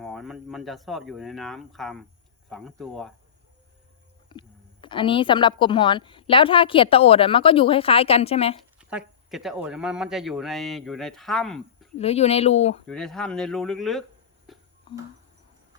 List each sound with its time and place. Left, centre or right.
0.0 s speech: centre
4.3 s a woman's voice: centre
8.8 s speech: centre
11.9 s speech: centre
12.9 s speech: centre
14.5 s music: centre